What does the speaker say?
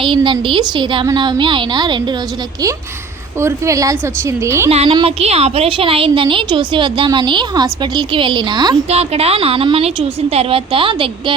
అయిందండి. శ్రీరామనవమి అయిన 2 రోజులకి ఊరికి వెళ్ళాల్సి వచ్చింది. నానమ్మకి ఆపరేషన్ అయిందని చూసి వద్దామని హాస్పిటల్కి వెళ్ళిన. ఇంకా అక్కడ నానమ్మని చూసిన తర్వాత దగ్గర.